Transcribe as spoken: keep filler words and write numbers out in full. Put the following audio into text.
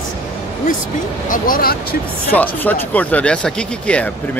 O Spin, agora Active sete. Só, só te cortando, essa aqui o que que é? Primeiro.